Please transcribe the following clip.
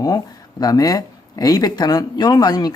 그 다음에 A 벡터는 요놈 아닙니까?